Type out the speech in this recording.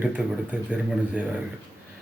எடுத்து கொடுத்து திருமணம் செய்வார்கள்.